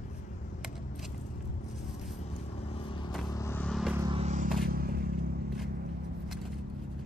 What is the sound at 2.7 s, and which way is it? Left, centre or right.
Vehicle, centre.